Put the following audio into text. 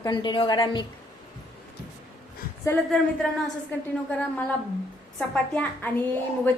Continue करा मी. चला तर मित्रांनो, असंच कंटिन्यू करा. मला चपात्या आणि मुगाची.